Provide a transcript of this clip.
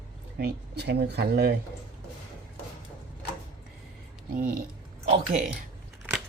นี่ใช้มือขันเลย นี่ โอเค